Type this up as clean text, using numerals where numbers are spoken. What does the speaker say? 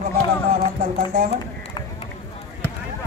ලබා ගන්නවා රන්තල් කණ්ඩායම.